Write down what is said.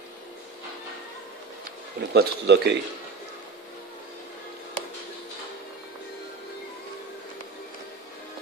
Por enquanto tudo ok.